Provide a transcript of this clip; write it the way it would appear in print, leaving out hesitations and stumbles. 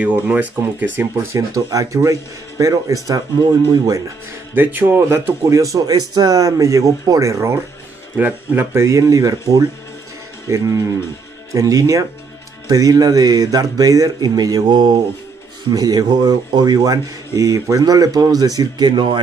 Digo, no es como que 100% accurate, pero está muy muy buena. De hecho, dato curioso, esta me llegó por error. La pedí en Liverpool, en línea. Pedí la de Darth Vader y me llegó Obi-Wan. Y pues no le podemos decir que no.